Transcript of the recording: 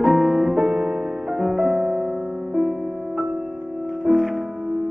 (no speech)